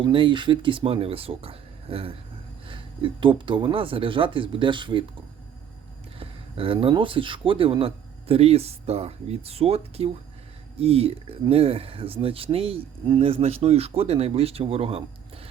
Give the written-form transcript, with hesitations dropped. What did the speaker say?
В неї швидкість мани висока. Тобто вона заряджатись буде швидко. Наносить шкоди вона 300% і незначної шкоди найближчим ворогам.